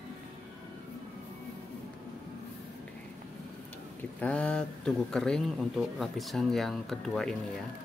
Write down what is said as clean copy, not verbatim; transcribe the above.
Kita tunggu kering untuk lapisan yang kedua ini ya.